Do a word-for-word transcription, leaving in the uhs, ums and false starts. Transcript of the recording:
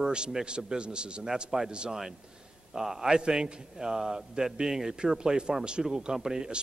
Mix of businesses, and that's by design. Uh, I think uh, that being a pure play pharmaceutical company,